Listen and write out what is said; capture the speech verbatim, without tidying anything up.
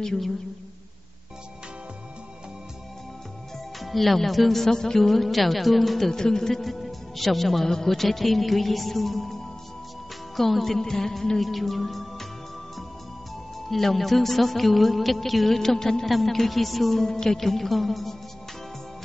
Chúa. Lòng thương xót Chúa trào tuôn từ thương tích rộng mở của trái tim Chúa Giêsu. Con tín thác nơi Chúa. Lòng thương xót Chúa chất chứa trong thánh tâm Chúa Giêsu cho chúng con.